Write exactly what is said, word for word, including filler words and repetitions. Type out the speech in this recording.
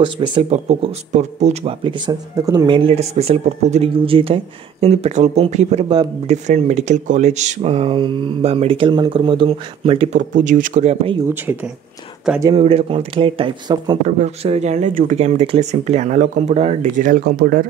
Special purpose application. ଦେଖନ୍ତୁ, mainly ଏଇଟା special ପର୍ପୋଜରେ use ହେଇଥାଏ, ଯେମିତି ପେଟ୍ରୋଲ ପମ୍ପ ହେଇପାରେ ବା different medical college ବା ମେଡ଼ିକାଲ ମାନଙ୍କର ମଧ୍ୟ ମଲ୍ଟିପର୍ପୋଜ ୟୁଜ୍ କରିବା ପାଇଁ ୟୁଜ୍ ହେଇଥାଏ। ତ ଆଜି ଆମେ ଭିଡ଼ିଓରେ କ'ଣ ଦେଖିଲେ? Types of computer ବିଷୟରେ ଜାଣିଲେ, ଯେଉଁଠିକି ଆମେ ଦେଖିଲେ simply analogue computer, digital computer.